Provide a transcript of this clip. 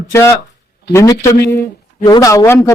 च्या निमित्त मी एवढं आव्हान करतो.